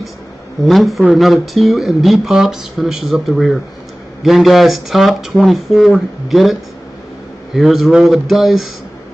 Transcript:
Link for another 2, and D-Pops finishes up the rear. Again, guys, top 24, get it. Here's the roll of the dice.